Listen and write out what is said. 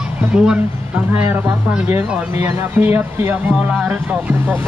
ក្បួនដង្ហែរបស់បងយើងឲ្យមានភាពជាមហោឡារឹកក។